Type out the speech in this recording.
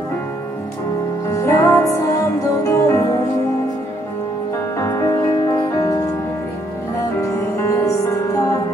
Wracam do domu. Lepiej jest tak.